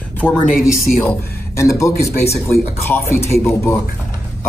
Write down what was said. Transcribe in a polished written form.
Former Navy SEAL. And the book is basically a coffee table book.